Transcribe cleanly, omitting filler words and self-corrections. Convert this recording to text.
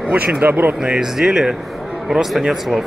Очень добротное изделие, просто нет слов.